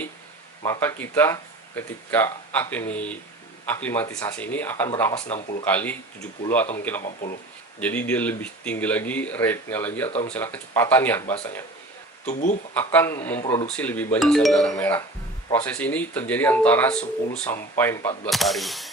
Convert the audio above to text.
Maka kita ketika aklimatisasi ini akan bernafas 60 kali, 70 atau mungkin 80. Jadi dia lebih tinggi lagi rate-nya lagi, atau misalnya kecepatannya bahasanya. Tubuh akan memproduksi lebih banyak sel darah merah. Proses ini terjadi antara 10 sampai 14 hari.